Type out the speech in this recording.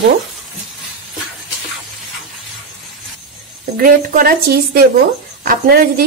Great করা cheese দেব। আপনারা যদি